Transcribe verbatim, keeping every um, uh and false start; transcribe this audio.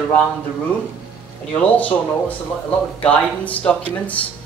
Around the room, and you'll also notice a lot, a lot of guidance documents.